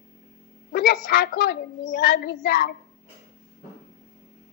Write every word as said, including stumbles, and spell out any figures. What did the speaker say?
Bu da şarkı oynanıyor. Güzel.